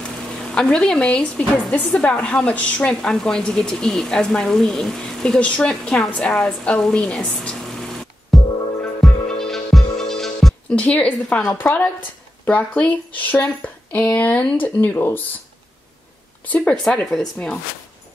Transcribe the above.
I'm really amazed because this is about how much shrimp I'm going to get to eat as my lean, because shrimp counts as a leanest. And here is the final product: broccoli, shrimp, and noodles. I'm super excited for this meal.